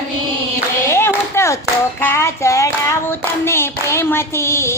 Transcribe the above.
રે. હું તો ચોખા ચડાવું તમને પ્રેમથી.